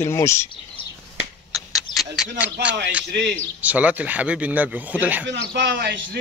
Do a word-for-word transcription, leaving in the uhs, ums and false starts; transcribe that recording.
الموسي. ألفين وأربعة وعشرين. صلاة الحبيب النبي. خد الح... ألفين وأربعة وعشرين.